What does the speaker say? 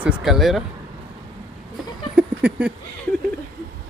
Su escalera.